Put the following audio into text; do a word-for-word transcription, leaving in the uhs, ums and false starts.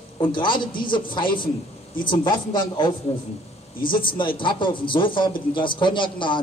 Und gerade diese Pfeifen, die zum Waffengang aufrufen, die sitzen in der Etappe auf dem Sofa mit einem Glas Cognac in der Hand.